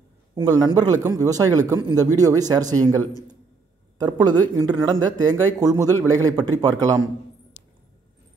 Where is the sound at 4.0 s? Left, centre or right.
Centre.